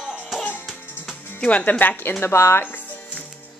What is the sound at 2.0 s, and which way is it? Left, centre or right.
Speech, left.